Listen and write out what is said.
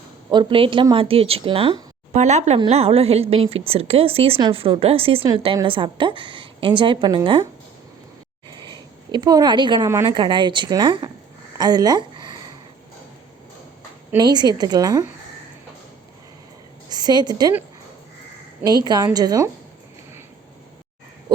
ஒரு பிளேட்டில் மாற்றி வச்சுக்கலாம். பலாப்பழமில் அவ்வளோ ஹெல்த் பெனிஃபிட்ஸ் இருக்குது. சீஸ்னல் ஃப்ரூட்டை சீஸ்னல் டைமில் சாப்பிட்டு என்ஜாய் பண்ணுங்கள். இப்போ ஒரு அடிகனமான கடாய் வச்சுக்கலாம். அதில் நெய் சேர்த்துக்கலாம். சேர்த்துட்டு நெய் காஞ்சதும்.